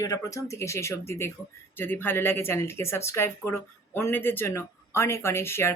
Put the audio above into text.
ভিডিওটা প্রথম থেকে শেষ অবধি দেখো। যদি ভালো লাগে চ্যানেলটিকে সাবস্ক্রাইব করো, অন্যদের জন্য অনেক অনেক শেয়ার।